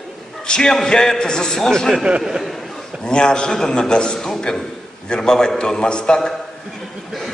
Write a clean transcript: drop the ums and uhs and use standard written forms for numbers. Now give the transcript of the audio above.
Чем я это заслужил? Неожиданно доступен. Вербовать-то он мастак.